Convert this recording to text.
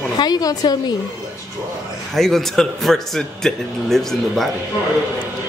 How you gonna tell me? How you gonna tell the person that lives in the body?